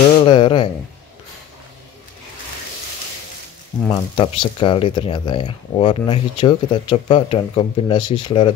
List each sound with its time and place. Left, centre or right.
0.2 s speech: centre
3.9 s speech: centre